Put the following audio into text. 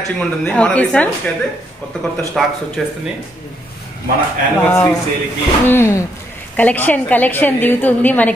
ఉంటుంది. మన Okay, sir. Resellers కి అయితే కొత్త కొత్త స్టాక్స్ వచ్చేస్తున్నాయి మన యానివర్సరీ సేల్ కి. కలెక్షన్ కలెక్షన్ దిగుతుంది మనకి.